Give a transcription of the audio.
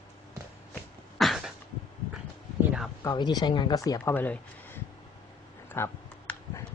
นี่นะครับ ก็วิธีใช้งานก็เสียบเข้าไปเลย ครับ